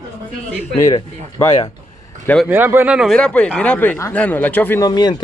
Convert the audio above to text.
Sí, mire, vaya. Mira pues, nano, mira pues, nano, la Chofi no miente.